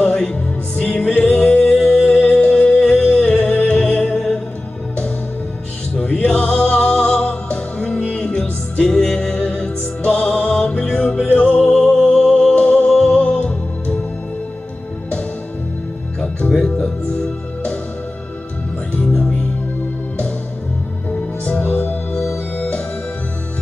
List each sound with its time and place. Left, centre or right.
0.0 s music: left
1.1 s singing: left
1.7 s music: centre
6.0 s music: left
12.6 s music: left
16.2 s music: centre
18.9 s music: left
21.5 s music: left